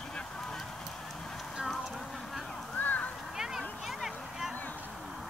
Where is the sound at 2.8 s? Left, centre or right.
Left.